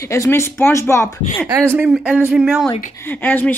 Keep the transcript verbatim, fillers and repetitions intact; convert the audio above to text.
It's me, SpongeBob, and it's me, and it's me, Melik, and it's me.